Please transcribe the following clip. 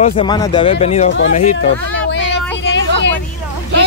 2 semanas de haber venido, conejito. Le voy a decir es que